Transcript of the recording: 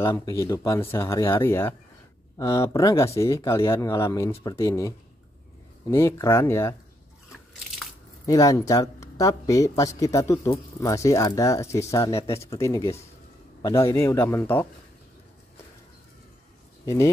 Dalam kehidupan sehari-hari ya. Pernah gak sih kalian ngalamin seperti ini? Ini keran ya, ini lancar, tapi pas kita tutup masih ada sisa netes seperti ini guys. Padahal ini udah mentok. Ini.